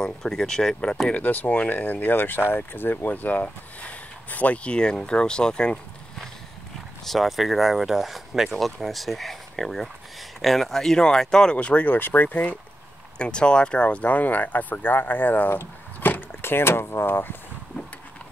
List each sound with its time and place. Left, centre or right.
0.0 s speech: centre
1.1 s speech: left
7.1 s speech: centre
11.5 s speech: left
11.9 s speech: left
13.2 s speech: centre; by 17.4 s left